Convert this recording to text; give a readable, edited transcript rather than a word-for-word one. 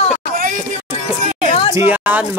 Dion.